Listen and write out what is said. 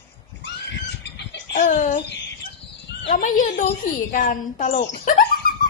เออ เราไม่ยืนดูผีกันตลก